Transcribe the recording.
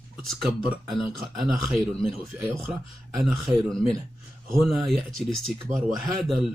وتكبر، أنا خير منه، في آية أخرى أنا خير منه. هنا يأتي الاستكبار، وهذا.